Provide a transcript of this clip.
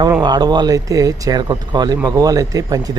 కేవలం ఆడవాళ్ళు అయితే చీర కట్టుకోవాలి, మగవాళ్ళు అయితే పంచి.